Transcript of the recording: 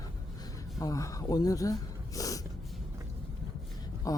오늘은